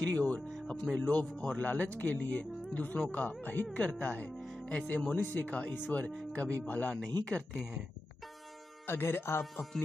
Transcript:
ओर अपने लोभ और लालच के लिए दूसरों का अहित करता है, ऐसे मनुष्य का ईश्वर कभी भला नहीं करते हैं। अगर आप अपनी।